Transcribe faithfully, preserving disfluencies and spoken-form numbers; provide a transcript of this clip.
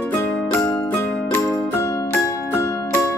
(no speech)